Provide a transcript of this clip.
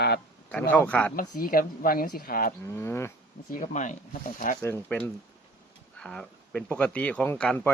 ด กันเข้าขาด มันสีกันวางอย่างนี้สีขาด มันสีกับไม้ถ้าต้องทัก ซึ่งเป็นปกติของการปล่อย